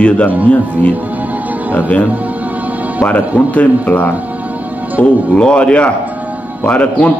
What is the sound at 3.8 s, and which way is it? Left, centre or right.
Speech, left.